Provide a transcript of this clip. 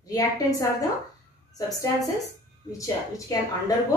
Reactants are the substances which can undergo